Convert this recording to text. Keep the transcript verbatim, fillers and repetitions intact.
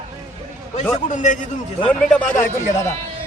पैसे कुठून द्यायचे तुमचे? दोन मिनिटं माझं ऐकून घ्या दादा.